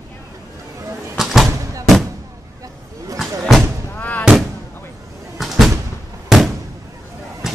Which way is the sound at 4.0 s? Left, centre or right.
Left.